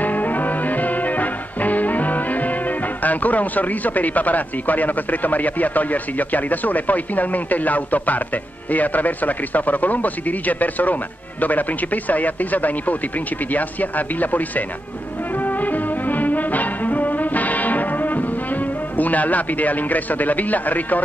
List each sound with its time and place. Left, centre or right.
0.0 s music: left
3.0 s speech: left
15.3 s music: left